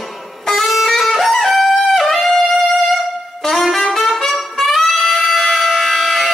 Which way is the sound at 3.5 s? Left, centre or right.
Centre.